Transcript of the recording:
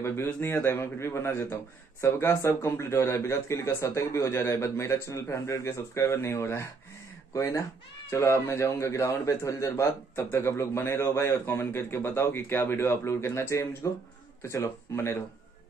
Views नहीं आता है, मैं फिर भी बना देता हूँ। सबका सब कंप्लीट हो रहा है, विराट कोहली का शतक भी हो जा रहा है, बट मेरा चैनल पे 100 के सब्सक्राइबर नहीं हो रहा है। कोई ना, चलो अब मैं जाऊंगा ग्राउंड पे थोड़ी देर बाद, तब तक आप लोग बने रहो भाई और कमेंट करके बताओ कि क्या वीडियो अपलोड करना चाहिए मुझको। तो चलो बने रहो।